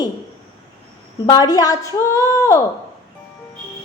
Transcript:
বাড়ি আছো?